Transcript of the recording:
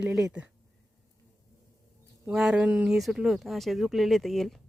आहेत. वारण हे सुटलं होतं, असे झुकलेले आहेत येल.